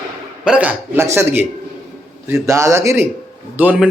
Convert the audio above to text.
बरं का, लक्षात घे. तुझी दादागिरी 2 मिनिट.